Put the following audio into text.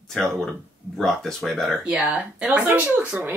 Taylor would have rocked this way better. Yeah. It also, I think she looks really